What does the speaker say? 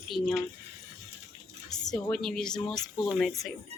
Піня. Сьогодні візьму з полуницею.